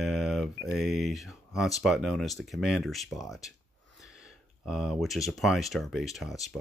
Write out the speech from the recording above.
Have a hotspot known as the Commander Spot, which is a Pi-Star based hotspot.